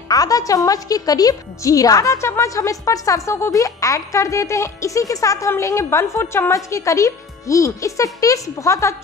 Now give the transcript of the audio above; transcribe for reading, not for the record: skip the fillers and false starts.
आधा चम्मच के करीब जीरा, आधा चम्मच हम इस पर सरसों को भी ऐड कर देते हैं। इसी के साथ हम लेंगे 1/4 चम्मच के करीब हींग। इससे टेस्ट बहुत अच्छा।